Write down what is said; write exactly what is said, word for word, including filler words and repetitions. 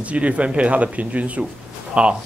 几率分配它的平均数，好。